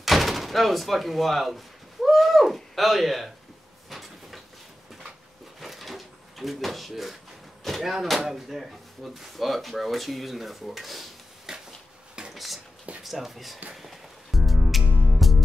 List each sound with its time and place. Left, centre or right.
0.0 s speech: centre
2.0 s a sound: centre
5.6 s drawer open or close: centre
7.6 s speech: centre
12.2 s dishes: centre
13.0 s speech: centre
13.7 s music: centre